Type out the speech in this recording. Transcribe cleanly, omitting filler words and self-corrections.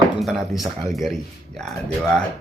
Punta natin sa Calgary. Yan, di ba?